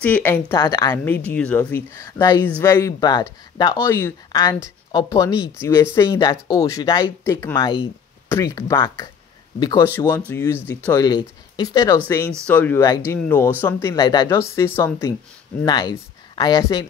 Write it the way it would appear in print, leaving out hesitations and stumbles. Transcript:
Still entered and made use of it. That is very bad. That all you, and upon it you were saying that, oh, should I take my prick back because you want to use the toilet? Instead of saying sorry, I didn't know, or something like that, just say something nice. And you're saying.